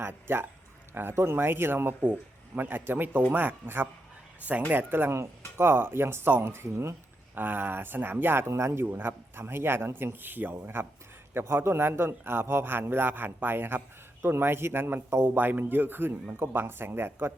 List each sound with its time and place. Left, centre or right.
0.0 s a man's voice: right
7.3 s a man's voice: right
8.8 s a man's voice: right